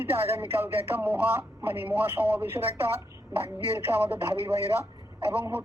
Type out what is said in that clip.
আগামীকালকে একটা মহাসমাবেশের একটা ডাক দিয়েছে আমাদের ঢাবির ভাইয়েরা এবং।